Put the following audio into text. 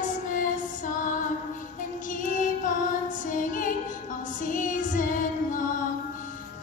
Christmas song and keep on singing all season long.